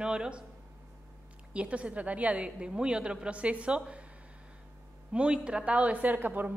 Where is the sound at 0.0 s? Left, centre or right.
Centre.